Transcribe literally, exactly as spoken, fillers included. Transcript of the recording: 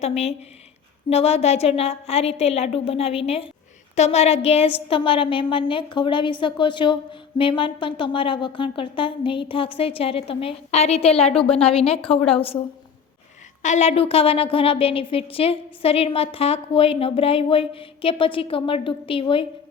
તમે નવા ગાજરના આ રીતે લાડુ બનાવીને તમારા ગેસ્ટ, તમારા મહેમાનને ખવડાવી શકો છો. મહેમાન પણ તમારા વખાણ કરતા નહીં થાકશે જ્યારે તમે આ રીતે લાડુ બનાવીને ખવડાવશો. આ લાડુ ખાવાના ઘણા બેનિફિટ છે. શરીરમાં થાક હોય, નબળાઈ હોય કે પછી કમર દુખતી હોય.